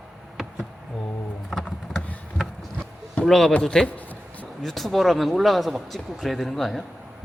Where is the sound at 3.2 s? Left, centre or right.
Centre.